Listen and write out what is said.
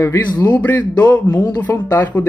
vislumbre do mundo fantástico.